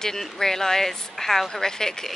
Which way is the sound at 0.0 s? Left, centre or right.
Centre.